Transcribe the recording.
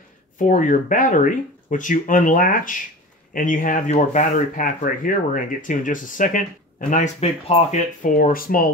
For your battery, which you unlatch, and you have your battery pack right here. We're gonna get to in just a second. A nice big pocket for small